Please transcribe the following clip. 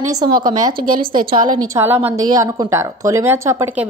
కనీసం ఒక మ్యాచ్ గెలిస్తే చాలని చాలా మంది అనుకుంటారు. తొలి మ్యాచ్ అప్పటికే.